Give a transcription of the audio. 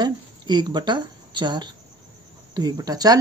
1/4, तो 1/4।